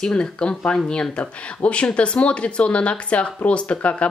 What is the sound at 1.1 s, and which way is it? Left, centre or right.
Speech, left.